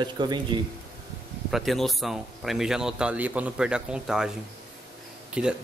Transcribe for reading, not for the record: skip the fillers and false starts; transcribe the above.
Que eu vendi, pra ter noção, pra mim já anotar ali, pra não perder a contagem. Que